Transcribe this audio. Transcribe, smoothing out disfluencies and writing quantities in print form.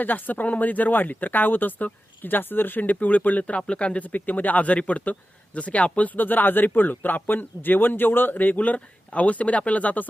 जास्त प्रमाणामध्ये जर वाढली तर काय होत असतं की जास्त जर शेंडे पिवळे पडले तर आपलं कांद्याचं पीक त्यामध्ये आजारी पडतं. जसं की आपण सुद्धा जर आजारी पडलो तर आपण जेवण जेवढं रेग्युलर अवस्थेमध्ये आपल्याला जात असतं.